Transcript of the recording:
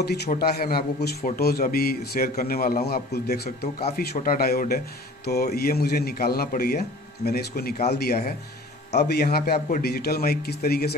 बहुत ही छोटा है। मैं आपको कुछ फ़ोटोज़ अभी शेयर करने वाला हूँ, आप कुछ देख सकते हो। काफ़ी छोटा डायोड है, तो ये मुझे निकालना पड़ गया, मैंने इसको निकाल दिया है। अब यहाँ पे आपको डिजिटल माइक किस तरीके से